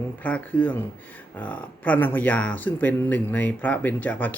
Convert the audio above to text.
พระเครื่อง พระนางพญาซึ่งเป็นหนึ่งในพระเบญจภา